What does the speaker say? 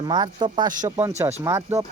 মাত্র 550, মাত্র।